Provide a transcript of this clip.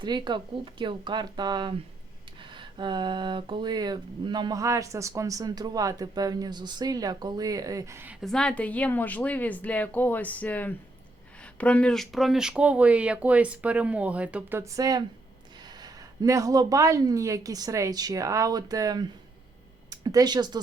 Трійка кубків, карта, коли намагаєшся сконцентрувати певні зусилля, коли, знаєте, є можливість для якогось проміжкової якоїсь перемоги. Тобто це не глобальні якісь речі, а от те, що стосується.